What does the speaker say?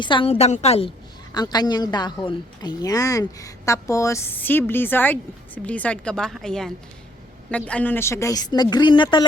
Isang dangkal ang kanyang dahon. Ayan. Tapos, si Blizzard. Si Blizzard ka ba? Ayan. Nag-ano na siya, guys. Nag-green na talaga.